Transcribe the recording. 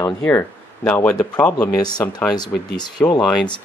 Down here. Now what the problem is sometimes with these fuel lines,